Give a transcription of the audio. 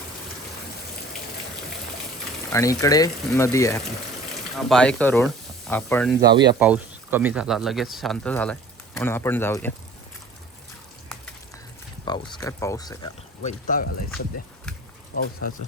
आणि इकडे नदी आहे आपली. बाय करून आपण जाऊया. पाऊस कमी झाला, लगेच शांत झालाय म्हणून आपण जाऊया. पाऊस काय पाऊस आहे यार, वैताग आलाय सध्या पावसाचं.